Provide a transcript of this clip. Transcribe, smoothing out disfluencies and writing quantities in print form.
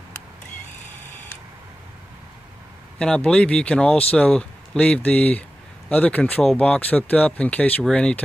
And I believe you can also leave the other control box hooked up in case there were any